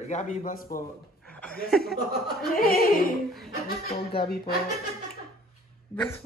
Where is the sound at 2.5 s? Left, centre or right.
Left.